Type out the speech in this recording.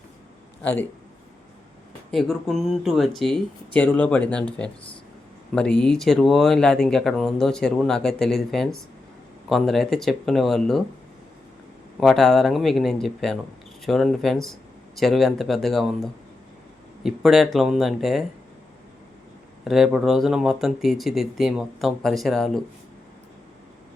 అది ఎగురుకుంటూ వచ్చి చెరువులో పడిందంట ఫ్రెండ్స్. మరి ఈ చెరువు లేకపోతే ఇంకెక్కడ ఉందో చెరువు నాకైతే తెలియదు ఫ్రెండ్స్. కొందరైతే చెప్పుకునేవాళ్ళు, వాటి ఆధారంగా మీకు నేను చెప్పాను. చూడండి ఫ్రెండ్స్, చెరువు ఎంత పెద్దగా ఉందో. ఇప్పుడే ఎట్లా ఉందంటే రేపటి రోజున మొత్తం తీర్చిదిద్ది మొత్తం పరిసరాలు.